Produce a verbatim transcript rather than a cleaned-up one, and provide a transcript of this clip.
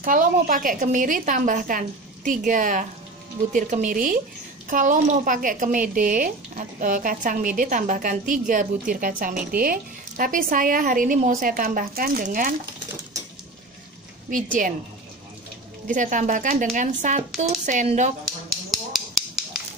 Kalau mau pakai kemiri, tambahkan tiga butir kemiri. Kalau mau pakai kemede atau kacang mede, tambahkan tiga butir kacang mede. Tapi saya hari ini mau saya tambahkan dengan wijen. Jadi saya tambahkan dengan satu sendok.